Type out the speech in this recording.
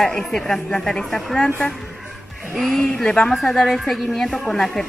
Trasplantar esta planta y le vamos a dar el seguimiento con la